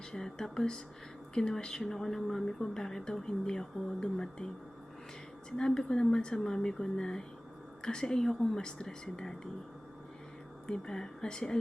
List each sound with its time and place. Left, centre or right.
0.2 s speech: centre
5.5 s speech: centre
10.7 s speech: centre